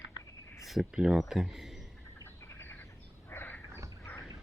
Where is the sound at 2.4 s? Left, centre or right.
Left.